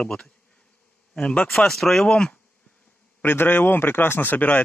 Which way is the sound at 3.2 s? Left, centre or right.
Left.